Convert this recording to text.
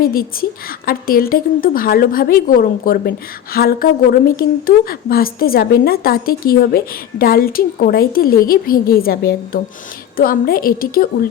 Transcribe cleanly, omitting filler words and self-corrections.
দিচ্ছি। আর তেলটা কিন্তু ভালোভাবেই গরম করবেন, হালকা গরমে কিন্তু ভাজতে যাবেন না, তাতে কি হবে, ডালটি কড়াইতে লেগে ভেঙে যাবে একদম। তো আমরা এটিকে।